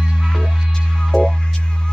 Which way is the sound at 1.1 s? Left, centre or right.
Left.